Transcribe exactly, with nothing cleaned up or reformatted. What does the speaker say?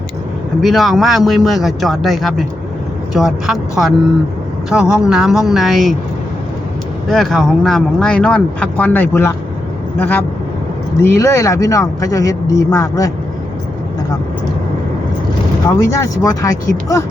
คันพี่น้องมาเมื่อยๆก็จอดได้ครับเนี่ย จอดพักผ่อนเข้าห้องน้ำห้องใน เด้อเข้าห้องน้ำห้องในนอนพักผ่อนได้พุ่นละ นะครับ ดีเลยล่ะพี่น้องเขาเจะเฮ็ดดีมากเลย นะครับ เอาวิญญาณสิบ่ถ่ายคลิปเออ